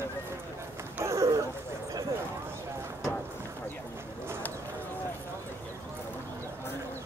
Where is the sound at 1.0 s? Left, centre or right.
Right.